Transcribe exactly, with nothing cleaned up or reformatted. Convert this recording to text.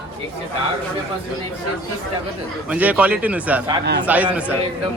एकशे दहा रुपयापासून एकशे तीस टका. म्हणजे क्वालिटीनुसार, साईजनुसार. एकदम.